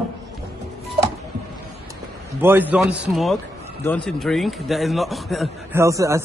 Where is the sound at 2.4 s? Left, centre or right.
Centre.